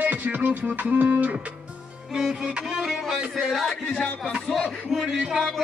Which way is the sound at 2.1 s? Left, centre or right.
Centre.